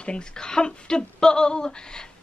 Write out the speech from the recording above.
Things comfortable.